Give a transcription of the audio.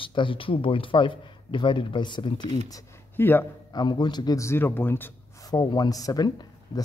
32.5 divided by 78. Here I'm going to get 0.417. The